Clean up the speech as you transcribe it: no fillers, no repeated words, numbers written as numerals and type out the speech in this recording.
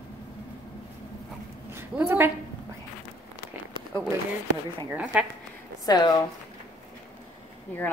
That's okay. Okay. Oh, wait. Move your finger. Okay. So you're going to